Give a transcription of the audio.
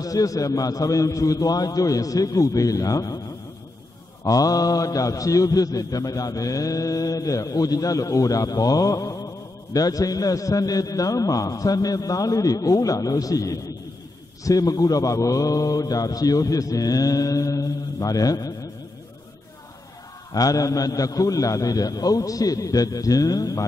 80 မှာ ဆံပင်ဖြူသွားကြရင် ဆေးကုသေးလား။ အော် ဒါဖြစ်ရိုးဖြစ်စဉ်ဓမ္မတာပဲတဲ့။ အိုကြကြလို့အိုတာပေါ့။ ဒါချိန်လဲ စနစ်တန်းမှာ စနစ်သားလေးတွေအိုးလာလို့ရှိရင် ဆေးမကုတော့ပါဘူး။ ဒါဖြစ်ရိုးဖြစ်စဉ်ဗါတဲ့။ အာရမတခုလာသေးတယ်။ အုတ်ချစ်တတင်ဗါ။